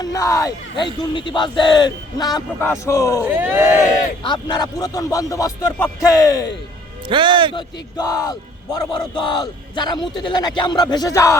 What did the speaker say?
নাই, এই দুর্নীতিবাজদের নাম প্রকাশ হোক। আপনারা পুরাতন বন্দোবস্তের পক্ষে, রাজনৈতিক দল, বড় বড় দল যারা মুতে দিলে নাকি আমরা ভেসে যাই।